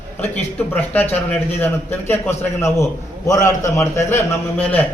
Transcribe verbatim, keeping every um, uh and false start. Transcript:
ಅದಕ್ಕೆ ಇಷ್ಟು ಭ್ರಷ್ಟಾಚಾರ ನಡೆದಿದೆ ಅನ್ನೋ ತನಿಖೆಗೋಸ್ಕರ ನಾವು ಹೋರಾಡ್ತಾ ಮಾಡ್ತಾ ಇದ್ರೆ ನಮ್ಮ ಮೇಲೆ.